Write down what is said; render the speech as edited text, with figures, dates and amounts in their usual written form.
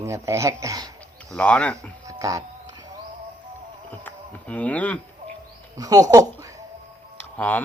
เหงื่อแตก ร้อนอ่ะ อากาศ อื้อหือ โอ้โห หอม